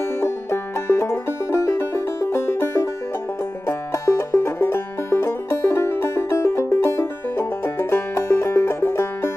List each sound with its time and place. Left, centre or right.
0.2 s music: left